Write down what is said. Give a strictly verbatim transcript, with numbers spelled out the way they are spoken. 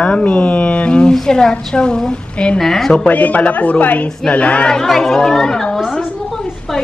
Namin. Ayun yung sriracha, oh. Ayun na. So, pwede pala puro wings na lang. Spicy Oo. Sis, mukhang spicy.